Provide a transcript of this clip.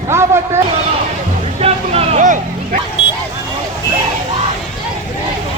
కాబట్టి.